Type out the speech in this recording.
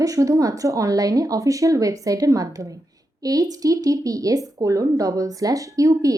শুধুমাত্র অনলাইনে অফিসিয়াল ওয়েবসাইটের মাধ্যমে https://